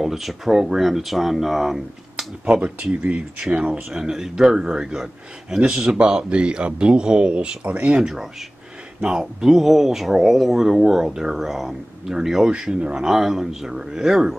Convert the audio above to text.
It's a program that's on public TV channels, and it's very, very good. And this is about the blue holes of Andros. Now, blue holes are all over the world. They're in the ocean, they're on islands, they're everywhere.